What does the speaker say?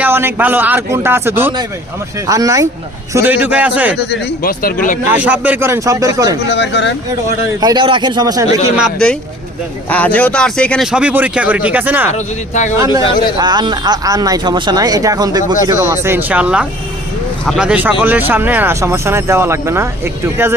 অনেক ভালো। আর কোনটা আছে দুধ? আর নাই, শুধু এইটুকুই আছে। বস্তার গুলা। হ্যাঁ, সব বের করেন, সব বের করেন। এটাও রাখেন, সমস্যা নেই, দেখি মাপ দেই। যেহেতু আসছে এখানে সবই পরীক্ষা করি, ঠিক আছে না? যদি থাকে। আর নাই, সমস্যা নাই। এটা এখন দেখবো কিরকম আছে ইনশাআল্লাহ আপনাদের সকলের সামনে। না, সমস্যা নাই, দেওয়া লাগবে না একটু।